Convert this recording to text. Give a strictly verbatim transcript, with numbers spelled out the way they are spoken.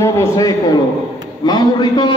Nuovo secolo, ma un ritorno.